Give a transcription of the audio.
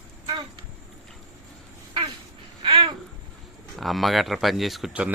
అమ్మ గట్ర పని చేసి కూర్చుంది.